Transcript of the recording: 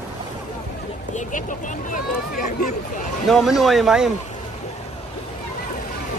You get up and go for your baby father. No, I know him, I him.